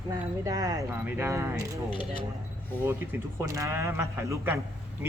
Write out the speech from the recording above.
มาไม่ได้ มาไม่ได้โอ้โห โอ้คิดถึงทุกคนนะ มาถ่ายรูปกัน